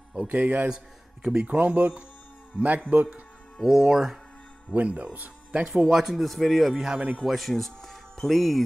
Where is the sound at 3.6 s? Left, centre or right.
Centre.